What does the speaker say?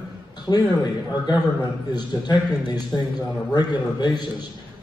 Clearly, our government is detecting these things on a regular basis.